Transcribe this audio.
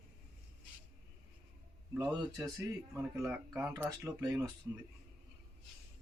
Blouse వచ్చేసి మనకి ఇలా కాంట్రాస్ట్లో ప్లెయిన్ వస్తుంది.